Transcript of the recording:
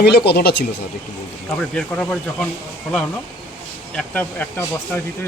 মিলে কতটা ছিল স্যার, একটু বলতেন। তারপরে বের করার পরে যখন খোলা হলো, একটা একটা বস্তার ভিতরে।